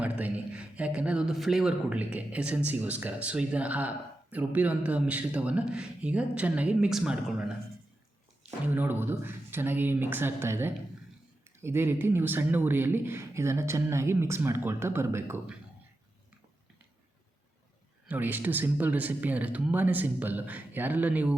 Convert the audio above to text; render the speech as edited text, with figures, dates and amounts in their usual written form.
ಮಾಡ್ತಾಯಿದ್ದೀನಿ, ಯಾಕೆಂದರೆ ಅದೊಂದು ಫ್ಲೇವರ್ ಕೊಡಲಿಕ್ಕೆ, ಎಸೆನ್ಸಿಗೋಸ್ಕರ. ಸೊ ಇದು ಆ ರುಬ್ಬಿರೋಂಥ ಮಿಶ್ರಿತವನ್ನು ಈಗ ಚೆನ್ನಾಗಿ ಮಿಕ್ಸ್ ಮಾಡ್ಕೊಳ್ಳೋಣ. ನೀವು ನೋಡ್ಬೋದು, ಚೆನ್ನಾಗಿ ಮಿಕ್ಸ್ ಆಗ್ತಾಯಿದೆ. ಇದೇ ರೀತಿ ನೀವು ಸಣ್ಣ ಉರಿಯಲ್ಲಿ ಇದನ್ನು ಚೆನ್ನಾಗಿ ಮಿಕ್ಸ್ ಮಾಡ್ಕೊಳ್ತಾ ಬರಬೇಕು. ನೋಡಿ, ಎಷ್ಟು ಸಿಂಪಲ್ ರೆಸಿಪಿ ಅಂದರೆ ತುಂಬಾ ಸಿಂಪಲ್ಲು. ಯಾರೆಲ್ಲ ನೀವು.